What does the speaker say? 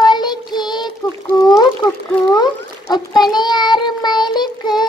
கோழிக்கு குக்கு குக்கு, ஒப்பனையாறு மயிலுக்கு.